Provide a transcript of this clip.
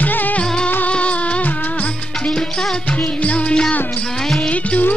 गया, दिल का खिलौना हाय।